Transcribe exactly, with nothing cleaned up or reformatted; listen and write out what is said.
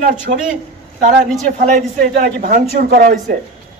ছবি তারা নিচে ফেলাই দিছে, এটা নাকি ভাঙচুর করা হয়েছে।